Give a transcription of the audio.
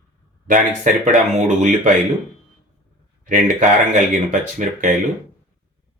దానికి సరిపడా 3 ఉల్లిపాయలు, 2 కారం కలిగిన పచ్చిమిరపకాయలు.